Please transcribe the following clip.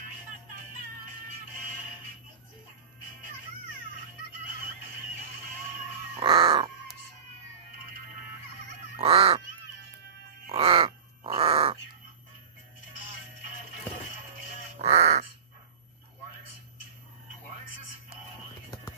Two Alexes?